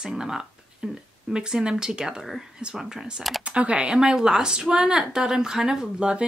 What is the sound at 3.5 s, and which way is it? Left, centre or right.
Speech, right.